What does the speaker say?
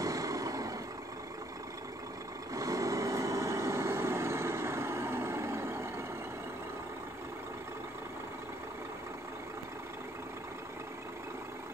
(no speech)